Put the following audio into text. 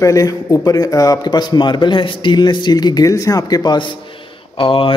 पहले ऊपर आपके पास मार्बल है, स्टील की ग्रिल्स हैं आपके पास। और।